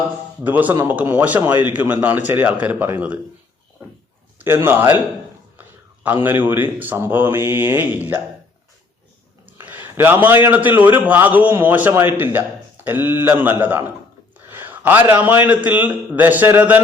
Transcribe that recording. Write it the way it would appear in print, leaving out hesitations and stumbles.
ദിവസം നമുക്ക് മോശമായിരിക്കുമെന്നാണ് ചില ആൾക്കാർ പറയുന്നത്. എന്നാൽ അങ്ങനെ ഒരു സംഭവമേ ഇല്ല. രാമായണത്തിൽ ഒരു ഭാഗവും മോശമായിട്ടില്ല, എല്ലാം നല്ലതാണ്. ആ രാമായണത്തിൽ ദശരഥൻ